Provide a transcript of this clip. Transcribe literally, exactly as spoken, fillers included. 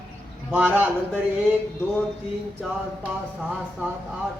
बारा, नंतर एक, दोन, तीन, चार, पाच, सहा, सात, आठ.